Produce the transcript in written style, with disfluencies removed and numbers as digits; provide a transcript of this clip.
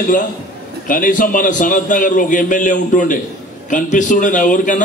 కనీసం మన సనత్ నగర్లో ఒక ఎమ్మెల్యే ఉంటుండే, కనిపిస్తుండే నా ఎవరికన్నా.